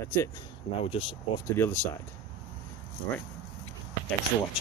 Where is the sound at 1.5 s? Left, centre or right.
Centre.